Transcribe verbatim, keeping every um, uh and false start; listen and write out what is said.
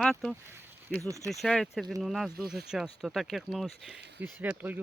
Багато і зустрічається він у нас дуже часто, так як ми ось із Святою.